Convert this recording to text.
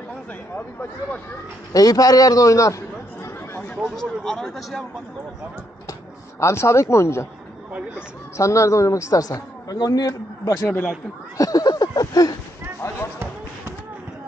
Eyüp her yerde oynar. Abi sağ bek mi oynayacaksın? Sen nerede oynamak istersen. Kanka onu niye başına bela ettin?